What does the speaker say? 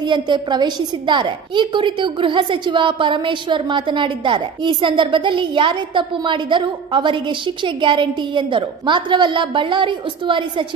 ಪ್ರವೇಶಿಸಿದ್ದಾರೆ. ಈ ಕುರಿತು ಗೃಹ ಸಚಿವ ಪರಮೇಶ್ವರ್ ಮಾತನಾಡಿದ್ದಾರೆ. ಈ ಸಂದರ್ಭದಲ್ಲಿ ಯಾರೇ ತಪ್ಪು ಮಾಡಿದರೂ ಅವರಿಗೆ ಶಿಕ್ಷೆ ಗ್ಯಾರಂಟಿ ಎಂದರು. ಮಾತ್ರವಲ್ಲ, ಬಳ್ಳಾರಿ ಉಸ್ತುವಾರಿ ಸಚಿವ.